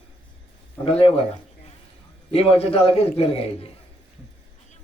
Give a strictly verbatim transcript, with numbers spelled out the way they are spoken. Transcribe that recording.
ఉండలేవు కదా. ఈ వచ్చేటాలకి ఇది పెరుగైంది.